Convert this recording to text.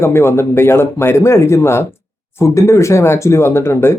കമ്മി വന്നിട്ടുണ്ട്. ഇയാൾ മരുന്ന് കഴിക്കുന്ന ഫുഡിന്റെ വിഷയം ആക്ച്വലി വന്നിട്ടുണ്ട്.